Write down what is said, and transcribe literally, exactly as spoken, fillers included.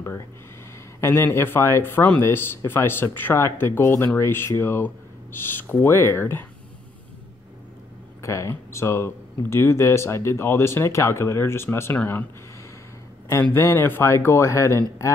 And then if I, from this, if I subtract the golden ratio squared, okay, so do this, I did all this in a calculator, just messing around. And then if I go ahead and